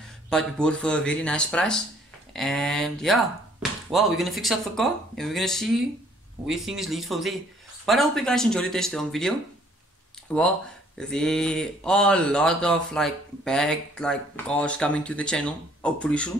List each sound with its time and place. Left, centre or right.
0.3 s speech: centre
10.3 s speech: centre